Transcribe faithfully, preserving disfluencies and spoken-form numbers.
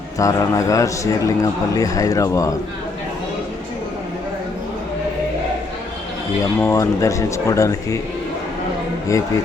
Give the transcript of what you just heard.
తారానగర్, శేర్లింగంపల్లి, హైదరాబాద్. ఈ అమ్మవారిని దర్శించుకోవడానికి ఏపీ.